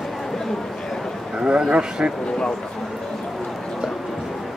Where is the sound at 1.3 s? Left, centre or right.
Right.